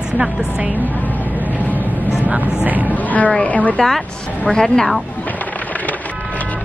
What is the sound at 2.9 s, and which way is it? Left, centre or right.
Speech, left.